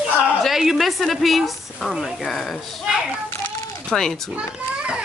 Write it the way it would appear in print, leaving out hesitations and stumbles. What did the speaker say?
Jay, you missing a piece? Oh my gosh. Playing too much.